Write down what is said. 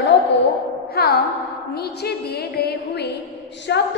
को हम नीचे दिए गए हुए शब्द।